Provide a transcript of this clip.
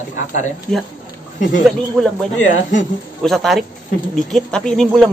Akar ya. Ya. Enggak, nimbul yang banyak. Iya. Usah tarik dikit tapi nimbul yang.